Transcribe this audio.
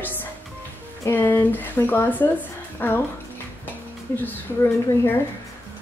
And my glasses. Ow. I just ruined my hair.